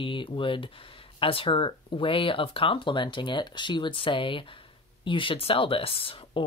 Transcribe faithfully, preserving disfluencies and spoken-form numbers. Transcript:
She would, as her way of complimenting it, she would say, "You should sell this."